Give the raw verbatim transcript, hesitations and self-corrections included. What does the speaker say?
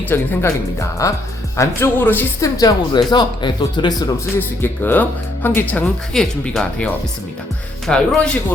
개인적인 생각입니다. 안쪽으로 시스템장으로 해서 예, 또 드레스룸 쓰실 수 있게끔 환기창은 크게 준비가 되어 있습니다. 자, 이런 식으로.